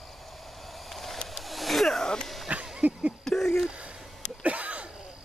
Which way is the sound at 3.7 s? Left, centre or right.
Right.